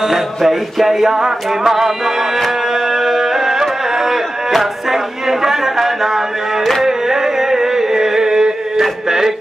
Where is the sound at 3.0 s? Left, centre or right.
Centre.